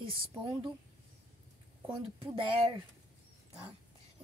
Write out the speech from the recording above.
Respondo quando puder, tá?